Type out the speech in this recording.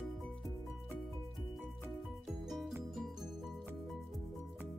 (no speech)